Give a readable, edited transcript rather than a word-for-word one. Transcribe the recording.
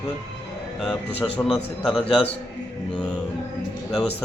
প্রশাসন আছে, তারা জাস্ট ব্যবস্থা।